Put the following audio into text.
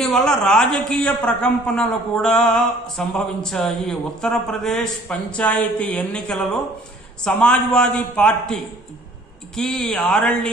వల్ల రాజకీయ ప్రకంపనలు కూడా సంభవించాయి. ఉత్తరప్రదేశ్ పంచాయతీ ఎన్నికలలో సమాజ్వాదీ పార్టీకి ఆర్ఎల్డి